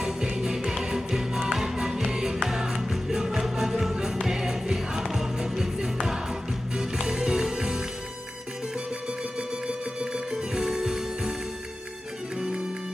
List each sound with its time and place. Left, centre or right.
0.3 s music: centre
9.6 s music: right